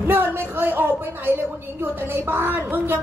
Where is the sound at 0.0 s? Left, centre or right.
Right.